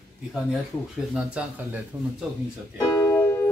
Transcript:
Ti kha nia thluk hriat nan chang khat leh thunun chauh hi sa teh.